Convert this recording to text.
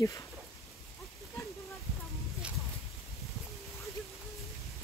А что там дурак там?